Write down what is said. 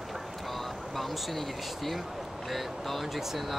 Ben bu sene girişliyim ve daha önceki senelerde.